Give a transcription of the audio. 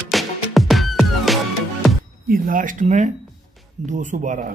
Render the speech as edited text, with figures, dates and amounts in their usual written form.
ये लास्ट में 212।